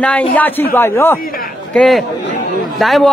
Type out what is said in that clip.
နိုင်ရရှိသွားပြီနော်။ ကဲ လိုင်းပေါ်။